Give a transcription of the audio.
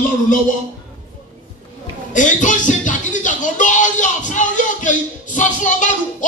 Ọlọ́run lọ́wọ́. Èyí tó ń ṣe jàgídíjàgan lórí ọ̀fẹ́ orí òkè yìí, sọ fún Ọlọ́run.